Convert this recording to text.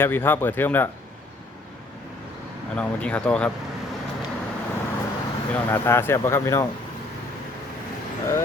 ครับพี่ภาพเปิดเทอมแล้ว เอาน้องมากินข้าวโต้ครับ พี่น้องหน้าตาแซ่บปะครับพี่น้อง